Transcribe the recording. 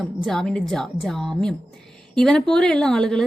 ജാമിന്റെ ജാമ്യം. ഇവനെ പോലെയുള്ള ആളുകൾ.